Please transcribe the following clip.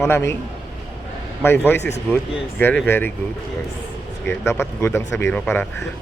Mon ami, my voice is good. Yes. Very, very good. Yes. Sige, dapat good ang sabihin mo para.